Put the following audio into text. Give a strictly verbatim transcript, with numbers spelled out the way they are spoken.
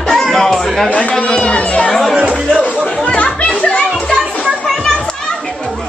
No, I can't, I can't. Picture any dance performance, ha?